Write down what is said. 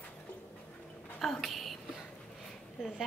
Okay.